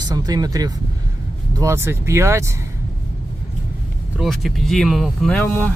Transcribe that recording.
Сантиметрів 25. Трошки підіймемо пневму.